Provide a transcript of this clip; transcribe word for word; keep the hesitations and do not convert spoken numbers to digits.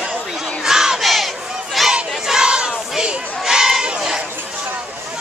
Comment, take control.